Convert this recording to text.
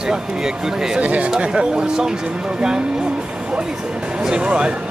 Yeah, good hair. He brought all the songs in and we were going, what is it? Seem all right.